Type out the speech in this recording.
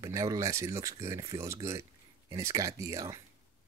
But nevertheless, it looks good and feels good. And it's got the